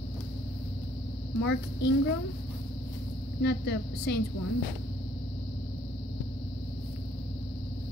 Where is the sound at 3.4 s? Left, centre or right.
Left.